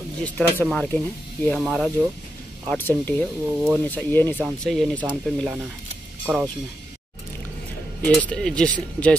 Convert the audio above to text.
जिस तरह से मार्किंग है, ये हमारा जो 8 सेंटी है वो निशान, ये निशान से ये निशान पे मिलाना है क्रॉस में। ये जैसे।